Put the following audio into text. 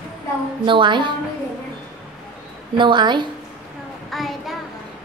No ai? No ai? No ai đó.